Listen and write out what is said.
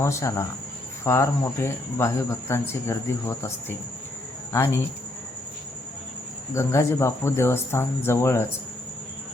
अमावस्याला फार मोठे भाविभक्तांची गर्दी होत असते आणि गंगाजी बापू देवस्थान जवळच.